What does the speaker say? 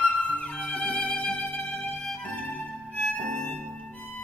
(no speech)